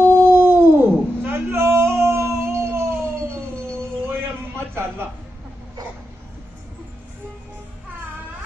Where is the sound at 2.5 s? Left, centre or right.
Right.